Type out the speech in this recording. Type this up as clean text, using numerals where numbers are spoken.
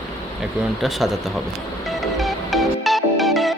অ্যাকোয়ারিয়ামটা সাজাতে হবে।